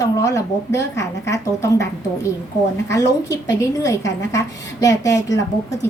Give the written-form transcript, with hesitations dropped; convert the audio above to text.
ต้องรอระบบเด้อค่ะนะคะ โตต้องดันตัวเองก่อนนะคะ ลงคลิปไปเรื่อยๆค่ะนะคะ แล้วแต่ระบบเขาสิ